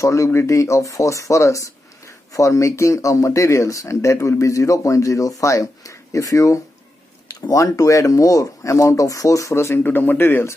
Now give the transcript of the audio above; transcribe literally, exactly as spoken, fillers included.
Solubility of phosphorus for making a materials, and that will be zero point zero five. If you want to add more amount of phosphorus into the materials,